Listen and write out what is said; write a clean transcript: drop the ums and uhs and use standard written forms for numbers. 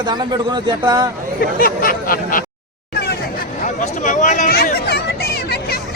దండం పెట్టుకున్నది ఎట్టా? ఫస్ట్ మగవాళ్ళు.